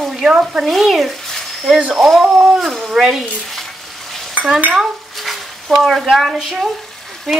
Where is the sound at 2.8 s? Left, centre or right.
Centre.